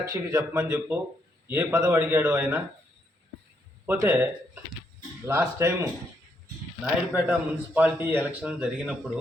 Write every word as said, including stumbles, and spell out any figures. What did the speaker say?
సాక్షికి చెప్పమని చెప్పు, ఏ పదవి అడిగాడు ఆయన. పోతే last time Naidupeta municipality election జరిగినప్పుడు.